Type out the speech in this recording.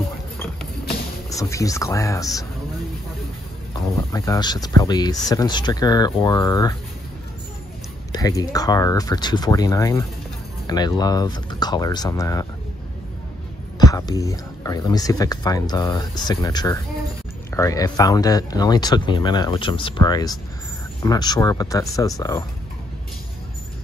Some fused glass. Oh my gosh, it's probably Sydenstricker or Peggy Carr for $2.49. And I love the colors on that. Poppy. All right, let me see if I can find the signature. All right, I found it. It only took me a minute, which I'm surprised. I'm not sure what that says, though.